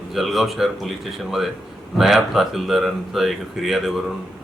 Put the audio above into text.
जळगाव शहर पोलीस स्टेशनमध्ये नायब तहसीलदारांचं एक फिर्यादीवरून.